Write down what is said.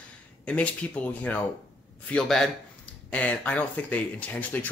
It makes people, you know, feel bad, and I don't think they intentionally try.